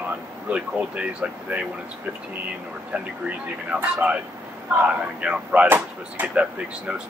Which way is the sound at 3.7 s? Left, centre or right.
Centre.